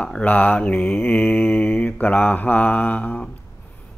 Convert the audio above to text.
ราณีกราหา